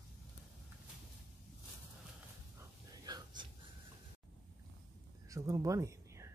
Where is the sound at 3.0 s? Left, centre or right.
Centre.